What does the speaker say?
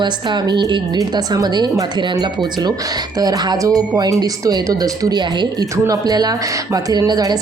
वाजता आम्ही 1-1.5 तासामध्ये माथेरानला पोहोचलो. तर हा जो पॉईंट दिसतोय तो दस्तुरी आहे. इथून आपल्याला माथेरानला जाण्यासाठी.